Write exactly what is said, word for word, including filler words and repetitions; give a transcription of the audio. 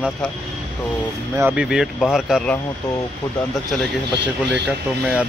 था, तो मैं अभी वेट बाहर कर रहा हूँ, तो खुद अंदर चले गए हैं बच्चे को लेकर। तो मैं।